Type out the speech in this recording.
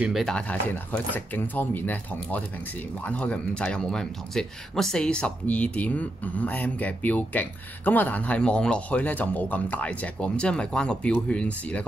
轉俾大家睇下先啦。佢直徑方面咧，同我哋平時玩開嘅五仔有冇咩唔同先？咁啊，42.5 mm 嘅錶徑，咁啊，但係望落去咧就冇咁大隻喎，唔知係咪關個錶圈事咧？